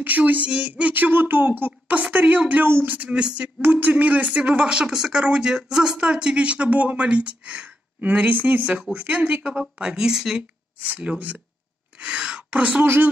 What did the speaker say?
Учусь, и ничего толку. Постарел для умственности. Будьте милостивы, ваше высокородие, заставьте вечно Бога молить. На ресницах у Фендрикова повисли слезы. Прослужил.